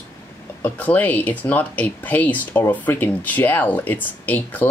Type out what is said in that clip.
A clay. It's not a paste or a freaking gel. It's a clay.